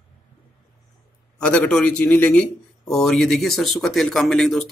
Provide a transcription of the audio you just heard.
आधा कटोरी चीनी लेंगे और ये देखिए सरसों का तेल काम में लेंगे दोस्तों।